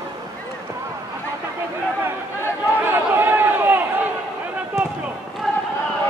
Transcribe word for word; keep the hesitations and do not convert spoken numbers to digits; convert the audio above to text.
È raddoppio!